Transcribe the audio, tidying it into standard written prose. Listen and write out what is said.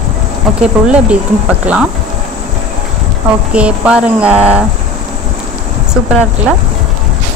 Okay, இப்போ உள்ளே எப்படி இருக்குன்னு பார்க்கலாம். ஓகே, பாருங்கள், சூப்பராக இருக்குல்ல?